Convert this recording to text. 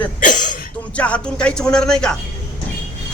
तुमच्या हातून काहीच होणार नाही का?